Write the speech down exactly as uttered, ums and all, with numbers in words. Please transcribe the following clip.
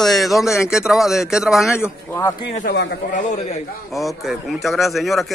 ¿De dónde, en qué, traba, de qué trabajan ellos? Pues aquí en esa banca, cobradores de ahí. Ok, pues muchas gracias, señora.